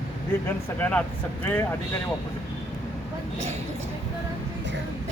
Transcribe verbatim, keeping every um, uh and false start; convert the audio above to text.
हे गन सगळ्यांना, सगळे अधिकारी वापरू शकतात. पण ते इन्स्पेक्टरांच्या इथं.